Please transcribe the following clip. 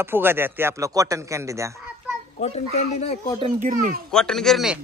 फुगा द्या, ते आपलं कॉटन कॅन्डी द्या. कॉटन कॅन्डी नाही, कॉटन गिरणी. कॉटन गिरणी.